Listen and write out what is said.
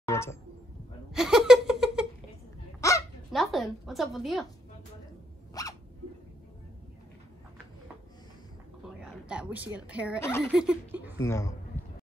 What's up? Nothing. What's up with you? Oh my god, that we should get a parrot. No.